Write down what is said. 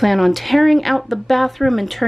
Plan on tearing out the bathroom and turning